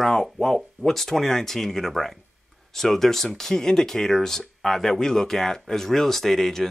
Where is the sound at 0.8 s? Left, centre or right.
Centre.